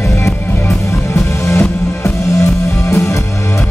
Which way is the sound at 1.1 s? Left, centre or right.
Left.